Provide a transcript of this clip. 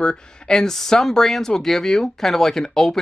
And some brands will give you kind of like an open